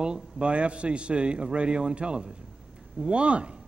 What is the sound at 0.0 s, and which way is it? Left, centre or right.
Speech, right.